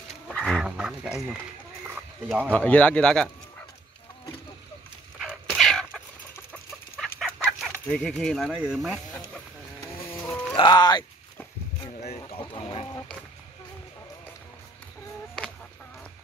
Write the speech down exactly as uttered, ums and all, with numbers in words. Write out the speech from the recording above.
Ừ. Lấy cái ấy vô. Cái giỏ này. Rồi, dưới đất, dưới đất á. Khi khi khi lại nó vừa mát. Rồi. Đây cột rồi.